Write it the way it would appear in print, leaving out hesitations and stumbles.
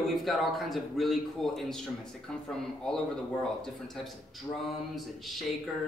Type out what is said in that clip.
We've got all kinds of really cool instruments that come from all over the world, different types of drums and shakers.